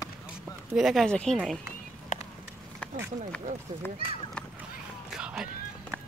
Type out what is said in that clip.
Look at that guy's a canine. Oh, somebody drove through here. God.